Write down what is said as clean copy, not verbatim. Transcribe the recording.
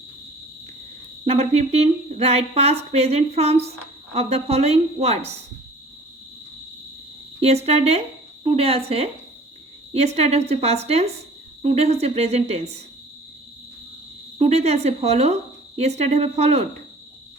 Number 15, write past, present forms of the following words. Yesterday, today আছে। Yesterday হচ্ছে past tense, today হচ্ছে present tense. টুডেতে আছে follow, yesterday হবে followed.